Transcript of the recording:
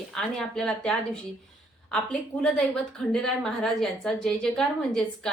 आणि आपल्याला त्या दिवशी आपले कुलदैवत खंडेराय महाराज यांचा जय जयकार म्हणजेच काय?